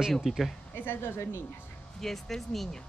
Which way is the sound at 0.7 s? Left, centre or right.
Left.